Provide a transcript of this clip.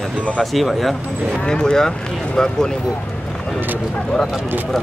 Ya, terima kasih Pak ya. Ini Bu ya, sembako nih Bu. Aduh, berat tapi Bu, berat.